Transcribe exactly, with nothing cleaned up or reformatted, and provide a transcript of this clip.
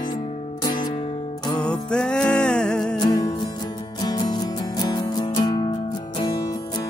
Up there.